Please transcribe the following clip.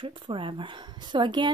Trip forever. So again,